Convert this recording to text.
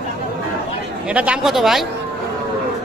এটা দাম কত ভাই?